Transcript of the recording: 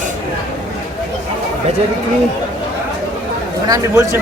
বেচা বিক্রি আমি বলছি।